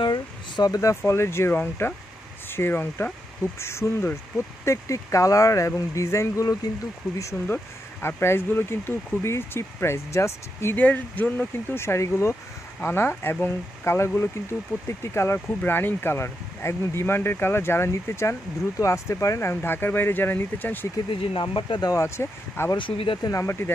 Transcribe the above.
সবেদা ফলের যে রংটা, সেই রংটা খুব সুন্দর। প্রত্যেকটি কালার এবং ডিজাইনগুলো কিন্তু খুবই সুন্দর, আর প্রাইসগুলো কিন্তু খুবই chip price. Just ঈদের জন্য কিন্তু শাড়িগুলো আনা, এবং কালারগুলো কিন্তু প্রত্যেকটি কালার খুব রানিং কালার, একদম ডিমান্ডের কালার। যারা নিতে চান দ্রুত আসতে পারেন, এবং ঢাকার বাইরে যারা নিতে চান সেক্ষেত্রে যে নাম্বারটা দেওয়া আছে, আবারও সুবিধার্থে নাম্বারটি।